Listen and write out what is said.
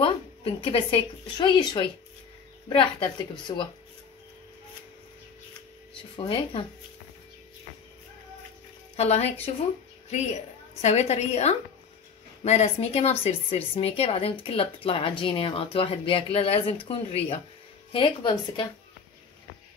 بنكبس هيك شوي شوي براحتها بتكبسوها. شوفوا هيك، ها هلا هيك شوفوا ريق، سويتها رقيقة ما لها سميكة، ما بصير تصير سميكة، بعدين كلها بتطلع عجينة وقت واحد بياكلها، لازم تكون رقيقة هيك. وبمسكها.